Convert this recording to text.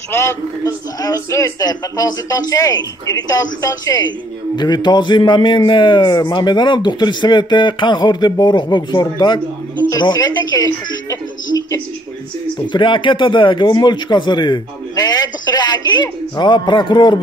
Шумо гӯед, тозитон чи? Гивитозитон чи? Гивитози мамин ман медонам, духтури совете қанхӯрди борух бигусордак. Духтури совете ки? Духтури акетада гав мулчкасари. Не, духтури аки? А, прокурор.